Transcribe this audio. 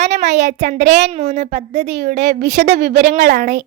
പ്രധാനമായ ചന്ദ്രയാൻ 3 പദ്ധതിയുടെ വിശദ വിവരങ്ങളാണ്.